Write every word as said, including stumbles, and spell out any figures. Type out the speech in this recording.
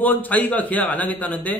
자기가 계약 안 하겠다는데.